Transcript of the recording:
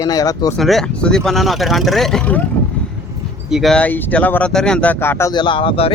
ಏನ ಎಲ್ಲ ತೋರ್ಸನ್ರಿ. ಸುದೀಪ್ ನಾನು ಆ ಕಡೆ ಹೊಂಟ್ರಿ. ಈಗ ಇಷ್ಟೆಲ್ಲ ಬರತ್ತಾರ್ರಿ ಅಂತ ಕಾಟದು ಎಲ್ಲ ಆಳತ್ತಾವ್ರಿ.